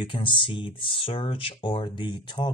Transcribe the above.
You can see the search or the toggle.